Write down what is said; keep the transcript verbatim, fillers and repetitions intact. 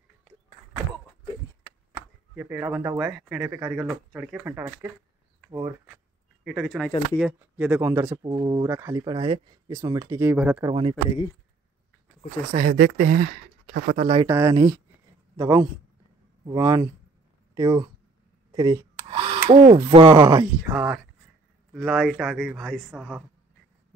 ये पेड़ा बंधा हुआ है, पेड़े पे कारीगर लोग चढ़ के फंटा रख के और ईंटों की चुनाई चलती है। ये देखो अंदर से पूरा खाली पड़ा है, इसमें मिट्टी की भी भरत करवानी पड़ेगी। तो कुछ ऐसा है, देखते हैं, क्या पता लाइट आया नहीं। दबाऊँ, one two three. ओ वाह यार, लाइट आ गई भाई साहब।